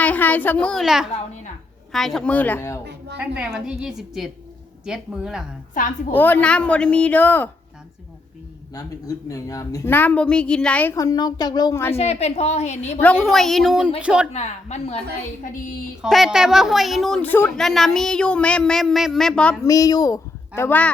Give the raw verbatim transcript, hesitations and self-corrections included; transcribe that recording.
ายหายสักมือละ เรานี่น่ะ หายสักมือละ แล้ว ตั้งแต่วันที่ยี่สิบเจ็ดเจ็ดมื้อละค่ะ สามสิบหก โอ้น้ำบ่ได้มีเด้อ สามสิบหกปี น้ำเป็นอึดในยามนี้ น้ำบ่มีกินไรเขานอกจากลงอัน ไม่ใช่เป็นเพราะเหตุนี้ ลงห้วยอีนูน ฝถึงไม่ ชด ตกน่ะมันเหมือนไอ้คดี แต่แต่ว่าห้วยอีนูนชุดนั่นนะมีอยู่แม่แม่แม่แม่บ๊อบมีอยู่ แต่ว่า